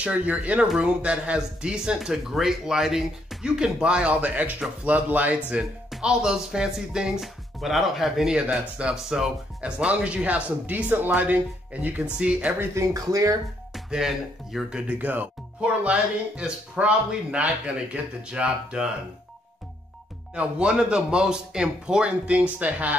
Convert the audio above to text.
Sure you're in a room that has decent to great lighting. You can buy all the extra floodlights and all those fancy things, but I don't have any of that stuff. So as long as you have some decent lighting and you can see everything clear, then you're good to go. Poor lighting is probably not gonna get the job done. Now, one of the most important things to have